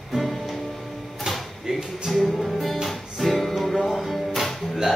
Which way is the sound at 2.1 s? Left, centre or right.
Centre.